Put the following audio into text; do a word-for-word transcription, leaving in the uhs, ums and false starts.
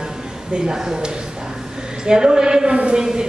della povertà. E allora io non dimentico.